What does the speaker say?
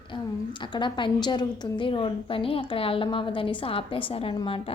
అక్కడ పని జరుగుతుంది, రోడ్డు పని. అక్కడ వెళ్ళడం అవ్వదనేసి ఆపేశారనమాట.